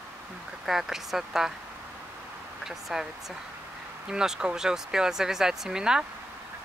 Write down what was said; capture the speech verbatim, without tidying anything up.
Какая красота. Красавица. Немножко уже успела завязать семена.